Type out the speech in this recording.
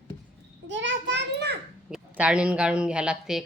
चाळणीनं गाळून घ्या लागते.